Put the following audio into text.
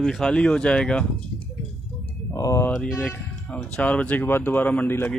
भी खाली हो जाएगा। और ये देख, अब 4 बजे के बाद दोबारा मंडी लगी।